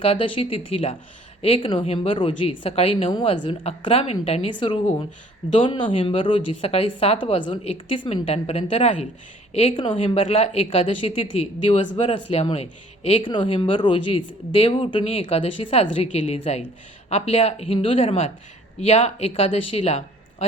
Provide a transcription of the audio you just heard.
एकादशी तिथीला 1 नोव्हेंबर रोजी सकाळी 9 वाजून 11 मिनिटांनी सुरू होऊन 2 नोव्हेंबर रोजी सकाळी 7 वाजून 31 मिनिटांपर्यंत राहील. 1 नोव्हेंबरला एकादशी तिथी दिवसभर असल्यामुळे 1 नोव्हेंबर रोजीच देवउठणी एकादशी साजरी केली जाईल. आपल्या हिंदू धर्मात या एकादशीला.